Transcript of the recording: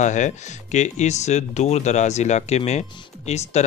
है कि इस दूर दराज इलाके में इस तरह।